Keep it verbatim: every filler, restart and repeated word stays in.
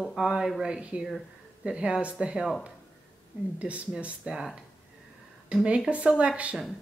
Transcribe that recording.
Eye right here that has the help, and dismiss that. To make a selection,